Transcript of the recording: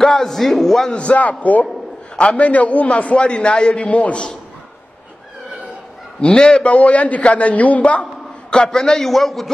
Mkazi wanzako amene umaswali naye limodzi, neba woyandikana nyumba, kapena iwe.